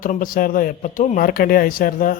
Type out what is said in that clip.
9,070, Markandeya 5,000.